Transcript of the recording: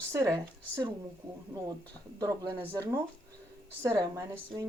Сиру муку, ну от, дроблене зерно, сире в мене свині.